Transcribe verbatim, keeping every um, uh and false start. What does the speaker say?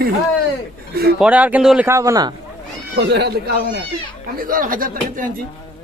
পরে আর কিন্তু লেখা হবে না। লেখা হবে না। আমি তো আর হাজার টাকা চাইছি।